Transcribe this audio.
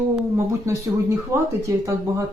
Мабуть, на сьогодні хватить, я і так багато.